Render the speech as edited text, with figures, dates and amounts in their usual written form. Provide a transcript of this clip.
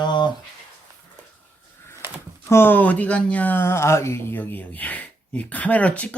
어디 갔냐? 아, 여기. 이 카메라 찍.